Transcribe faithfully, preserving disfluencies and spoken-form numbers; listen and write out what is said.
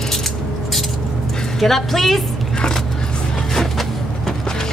Get up, please.